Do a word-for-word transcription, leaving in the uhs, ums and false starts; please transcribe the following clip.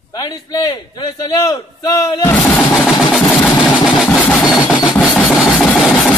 Band display, salute, salute.